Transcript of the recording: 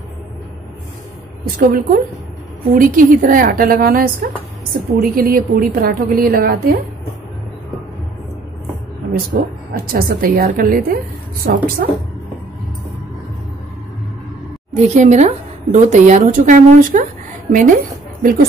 इसको बिल्कुल पूड़ी की ही तरह आटा लगाना है इसका। इसे पूड़ी के लिए, पूड़ी पराठों के लिए लगाते हैं। हम इसको अच्छा सा तैयार कर लेते हैं, सॉफ्ट सा। देखिए मेरा डो तैयार हो चुका है मोमोज का। मैंने बिल्कुल।